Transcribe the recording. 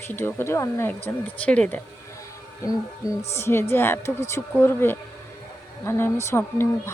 Video করে অন্য একজন ছেড়ে দেয়। সে যে এত কিছু করবে মানে আমি স্বপ্নেও।